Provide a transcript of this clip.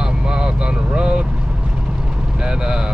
Miles down the road, and